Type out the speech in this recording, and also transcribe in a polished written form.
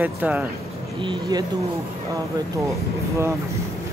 Это и еду в.